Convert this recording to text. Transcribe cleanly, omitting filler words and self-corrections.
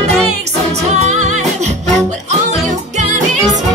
Make some time when all you got is.